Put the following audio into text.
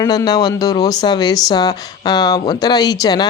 ಒಂದು ರೋಸ ವೇಷ, ಒಂಥರ ಈ ಜನ.